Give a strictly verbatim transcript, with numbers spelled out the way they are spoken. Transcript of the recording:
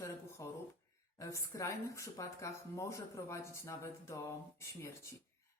Szeregu chorób. W skrajnych przypadkach może prowadzić nawet do śmierci.